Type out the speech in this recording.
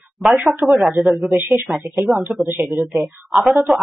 22 October রাজ্যদল গ্রুপের শেষ ম্যাচে খেলবে অন্ধ্রপ্রদেশের বিরুদ্ধে। আপাতত।